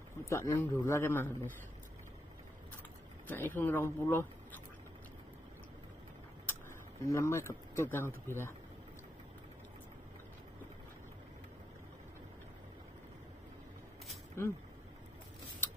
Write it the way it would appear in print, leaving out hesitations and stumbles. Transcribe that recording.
Tak nang dolar manis. Nek sing 26 kecut yang dibilang.